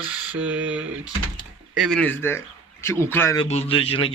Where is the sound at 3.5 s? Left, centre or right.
Centre.